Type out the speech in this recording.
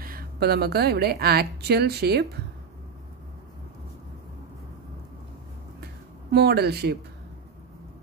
അപ്പോൾ നമുക്ക് ഇവിടെ actual shape, model shape.